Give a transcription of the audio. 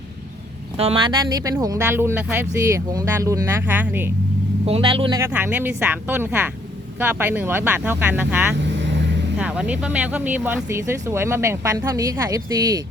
ต่อมาด้านนี้เป็นหงส์ดารุณนะคะ FC หงส์ดารุณนะคะนี่ หงส์ดารุณในกระถางเนี่ยมี3ต้นค่ะ ก็เอาไป100 บาทเท่ากันนะคะ ค่ะ วันนี้ป้าแมวก็มีบอนสีสวยๆมาแบ่งปันเท่านี้ค่ะ FC.